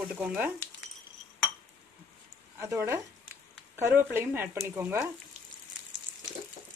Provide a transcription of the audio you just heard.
போட்டுக்கோங்க. அதோட கருவேப்பிலையும் ஆட் பண்ணிக்கோங்க.